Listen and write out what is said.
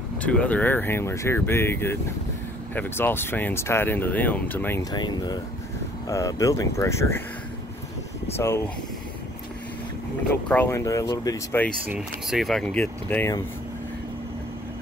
Two other air handlers here big that have exhaust fans tied into them to maintain the building pressure. So I'm gonna go crawl into a little bitty space and see if I can get the damn